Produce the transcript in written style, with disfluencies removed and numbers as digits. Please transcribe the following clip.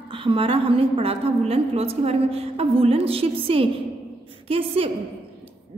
हमने पढ़ा था वुलन क्लॉथ्स के बारे में। अब वुलन शिप से कैसे